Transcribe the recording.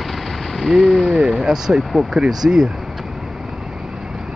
E essa hipocrisia.